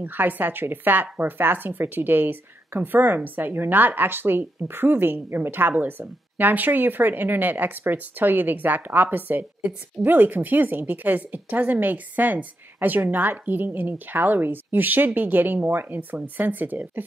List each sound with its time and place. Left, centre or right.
0.0 s a woman's voice: right